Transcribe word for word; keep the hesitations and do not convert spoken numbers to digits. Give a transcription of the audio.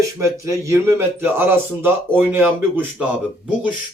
Metre yirmi metre arasında oynayan bir kuştu abi. Bu kuş.